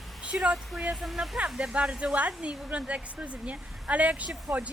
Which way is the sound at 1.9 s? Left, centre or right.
Centre.